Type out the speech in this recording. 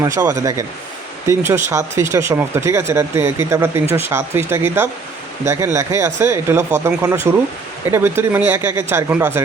সব আছে। দেখেন 307 পৃষ্ঠা সমাপ্ত, ঠিক আছে। এটা কিতাবটা 307 পৃষ্ঠা কিতাব, দেখেন লেখাই আছে। এটা হলো প্রথম খণ্ড শুরু, এটা ভিতরে মানে একে একে 4 খণ্ড আছে।